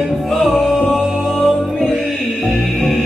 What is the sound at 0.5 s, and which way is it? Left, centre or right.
Singing, centre.